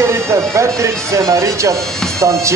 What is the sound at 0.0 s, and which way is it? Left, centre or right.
Speech, right.